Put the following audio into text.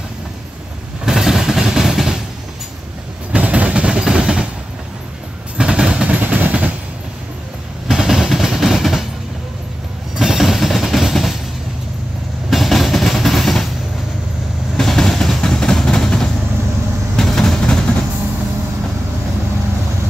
(no speech)